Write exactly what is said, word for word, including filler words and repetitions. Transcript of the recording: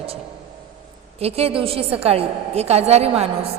एके दिवशी सकाळी एक आजारी माणूस.